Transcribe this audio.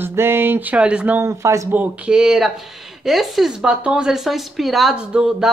Dentes, ó, eles não faz borroqueira. Esses batons, eles são inspirados da